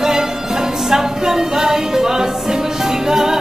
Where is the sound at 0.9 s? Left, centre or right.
Centre.